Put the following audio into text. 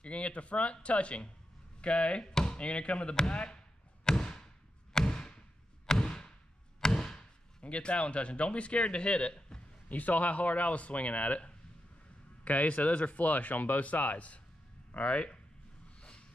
You're gonna get the front touching, okay? And you're gonna come to the back and get that one touching. Don't be scared to hit it. You saw how hard I was swinging at it. Okay, so those are flush on both sides, all right?